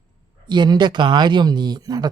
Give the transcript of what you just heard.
എന്റെ കാര്യം നീ.